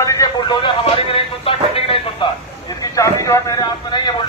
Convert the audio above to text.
लीजिए, बुलडोजर हमारी भी नहीं सुनता, किसी की नहीं सुनता। इसकी चाबी जो है मेरे हाथ में नहीं है।